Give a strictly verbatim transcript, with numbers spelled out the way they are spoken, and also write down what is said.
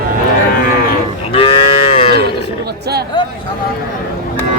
ছোট বাচ্চা।